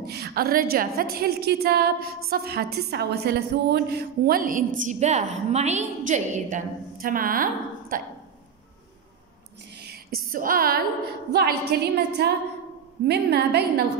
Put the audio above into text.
الرجاء فتح الكتاب صفحة 39 والانتباه معي جيدا. تمام؟ طيب، السؤال: ضع الكلمة مما بين.